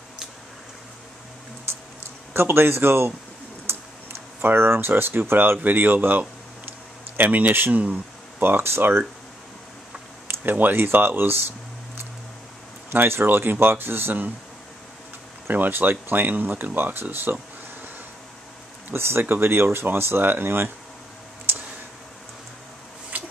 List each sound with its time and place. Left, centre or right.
2.3 s speech: right
10.2 s speech: right
12.9 s speech: right
15.4 s speech: right
18.9 s speech: right
21.5 s clicking: right
23.1 s a sound: right